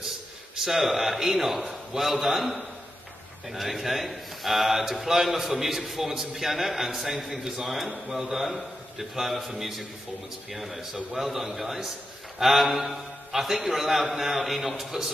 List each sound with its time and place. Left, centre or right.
0.6 s a man's voice: centre